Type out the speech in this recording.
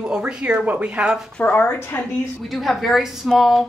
Over here, what we have for our attendees, we do have very small